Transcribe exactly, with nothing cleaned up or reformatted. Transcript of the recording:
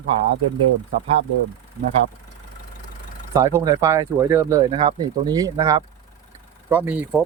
ขวาเดิมๆสภาพเดิมนะครับ สายฟงสายไฟสวยเดิมเลยนะครับ นี่ตรงนี้นะครับ ก็มีครบ